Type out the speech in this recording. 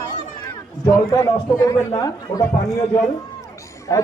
জলটা নষ্ট করবেন না, ওটা পানীয় জল।